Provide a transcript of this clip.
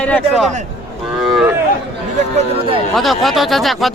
কত কত চাচা, কত?